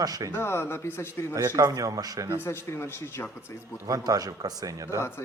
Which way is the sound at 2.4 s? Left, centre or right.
Left.